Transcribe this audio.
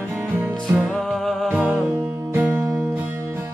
Ca.